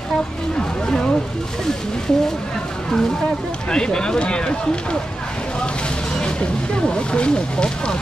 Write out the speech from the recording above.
咖啡然后去看直播，你们大家看起来是开心的。等一下我要给我头发。